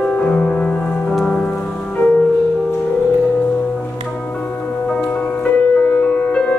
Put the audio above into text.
(no speech)